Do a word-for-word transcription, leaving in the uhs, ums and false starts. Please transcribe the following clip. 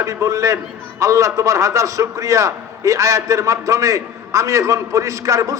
বললেন, আল্লাহ তোমার হাজার শুকরিয়া, এই আয়াতের মাধ্যমে আমি এখন পরিষ্কার বুঝ।